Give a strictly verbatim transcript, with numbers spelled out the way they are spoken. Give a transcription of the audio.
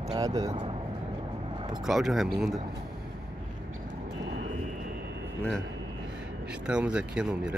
Por Cláudio Raimundo, né? Estamos aqui no Mirante.